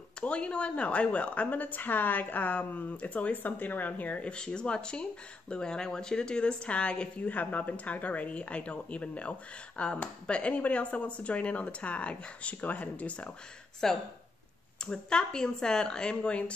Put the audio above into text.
Well, you know what? No, I will. I'm going to tag, it's always something around here. If she's watching, Luann, I want you to do this tag. If you have not been tagged already, I don't even know. But anybody else that wants to join in on the tag should go ahead and do so. So with that being said, I am going